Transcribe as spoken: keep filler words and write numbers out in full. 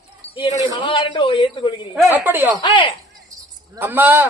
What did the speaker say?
நீ என்னுடைய மணவாளன் என்று ஏற்றுக்கொள்கிறேன். அப்படியா? ஏய், அம்மா.